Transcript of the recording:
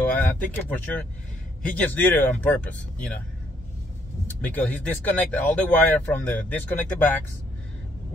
I think for sure he just did it on purpose, you know, because he's disconnected all the wire from the disconnected box.